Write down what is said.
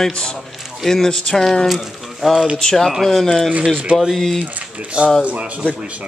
In this turn, the chaplain and his buddy, the